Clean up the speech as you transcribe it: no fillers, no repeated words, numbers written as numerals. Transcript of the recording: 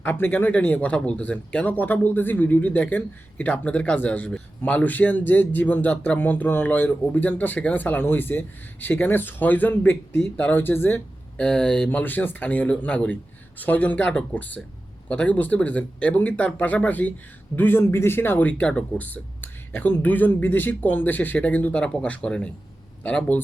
আপনি কেন এটা নিয়ে কথা বলতেছেন? কেন কথা বলতেছি ভিডিওটি দেখেন, এটা আপনাদের কাজে আসবে। মালয়েশিয়ান যে জীবনযাত্রা মন্ত্রণালয়ের অভিযানটা সেখানে চালানো হয়েছে, সেখানে 6 জন ব্যক্তি, তারা হচ্ছে যে মালয়েশিয়ান স্থানীয় নাগরিক, 6 জনকে আটক করছে। কথা কি বুঝতে পেরেছেন? এবং কি তার পাশাপাশি 2 জন বিদেশি নাগরিককে আটক করছে। এখন 2 জন বিদেশি কোন দেশে সেটা কিন্তু তারা প্রকাশ করে নাই। তারা বলছে।